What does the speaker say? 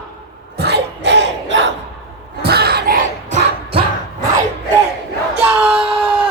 8대 0 탄핵 각하 8대 0.